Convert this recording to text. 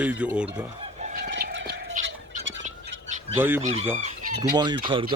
Lady orada. Dayı burada. Duman yukarıda.